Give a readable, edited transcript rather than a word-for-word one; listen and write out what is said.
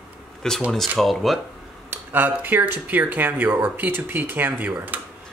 This one is called what? Peer-to-peer cam viewer, or P2P cam viewer.